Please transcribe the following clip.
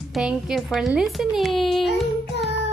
Thank you for listening.